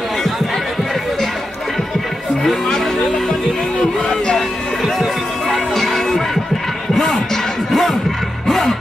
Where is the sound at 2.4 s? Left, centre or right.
Centre.